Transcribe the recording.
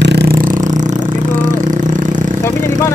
Oke, Bu. Suaminya di mana?